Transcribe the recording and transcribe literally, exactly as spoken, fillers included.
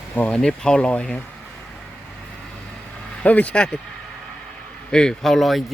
อ๋ออันนี้เพลาลอยครับ เฮ้ยไม่ใช่ เออเพลาลอยจ